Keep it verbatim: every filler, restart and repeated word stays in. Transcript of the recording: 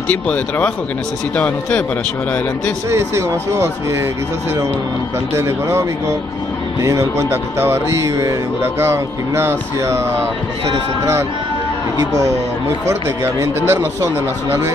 Tiempo de trabajo que necesitaban ustedes para llevar adelante eso. Sí, sí, como decís vos, eh, quizás era un plantel económico, teniendo en cuenta que estaba River, Huracán, Gimnasia, Rosario Central, equipo muy fuerte que a mi entender no son del Nacional B.